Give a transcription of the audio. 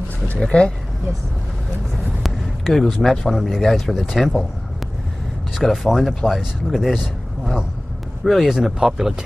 Is it okay? Yes. Google's Maps wanted me to go through the temple. Just got to find the place. Look at this. Wow. Really isn't a popular